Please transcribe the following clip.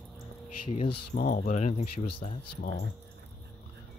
She is small, but I didn't think she was that small.